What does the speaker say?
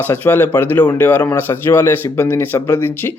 సచివాలయ పరిధిలో ఉండేవారు మన సచివాలయ సిబ్బందిని సంప్రదించి.